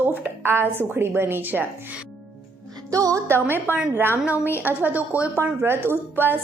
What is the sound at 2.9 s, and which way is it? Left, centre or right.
Speech, right.